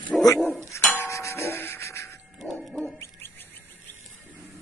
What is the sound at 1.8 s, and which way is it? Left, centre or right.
Music, left.